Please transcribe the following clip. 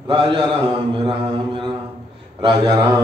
Raja Ram Ram Ram, Raja Ram.